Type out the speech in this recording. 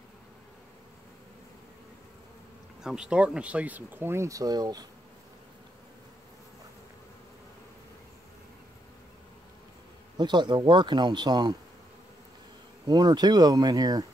I'm starting to see some queen cells. Looks like they're working on some. One or two of them in here.